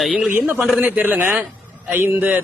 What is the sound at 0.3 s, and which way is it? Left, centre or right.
A man's voice, right.